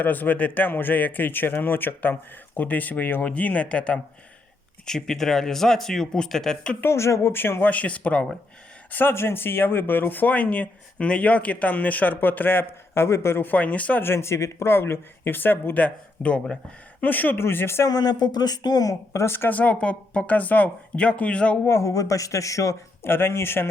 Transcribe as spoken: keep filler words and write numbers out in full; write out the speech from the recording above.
Розведете, може, який череночок там кудись ви його дінете там, чи під реалізацію пустите, то то вже, в общем, ваші справи. Саджанці я виберу файні, ніякі там не шарпотреб, а виберу файні саджанці, відправлю, і все буде добре. Ну що, друзі, все в мене по-простому. Розказав, показав. Дякую за увагу. Вибачте, що раніше не.